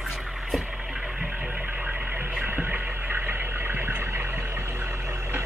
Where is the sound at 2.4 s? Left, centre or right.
Right.